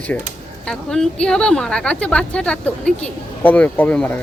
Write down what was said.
এখন কি হবে, মারা গেছে বাচ্চাটা তো নাকি। কবে কবে মারা গেছে?